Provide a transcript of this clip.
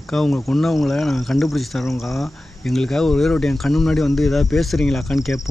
அக்கா, உங்களை கொன்னவங்களை நாங்கள் கண்டுபிடிச்சி தரோங்க்கா, எங்களுக்காக ஒரே ஒரு வாட்டி என் கண்ணு முன்னாடி வந்து ஏதாவது பேசுகிறீங்களாக்கான்னு கேட்போம்.